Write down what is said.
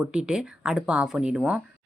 கொட்டிட்டு அடுப்பை ஆஃப் பண்ணிவிடுவோம்.